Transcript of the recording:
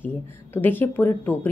है। तो देखिए पूरे टोकरी।